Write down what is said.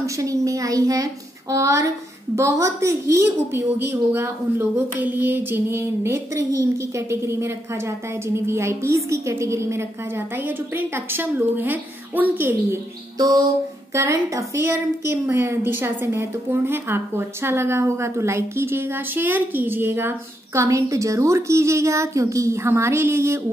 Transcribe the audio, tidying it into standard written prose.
Functioning में आई है और बहुत ही उपयोगी होगा उन लोगों के लिए जिन्हें नेत्रहीन की कैटेगरी में रखा जाता है, जिन्हें वीआईपीज की कैटेगरी में रखा जाता है, या जो प्रिंट अक्षम लोग हैं उनके लिए। तो करंट अफेयर के दिशा से महत्वपूर्ण है। आपको अच्छा लगा होगा तो लाइक कीजिएगा, शेयर कीजिएगा, कमेंट जरूर कीजिएगा, क्योंकि हमारे लिए ये।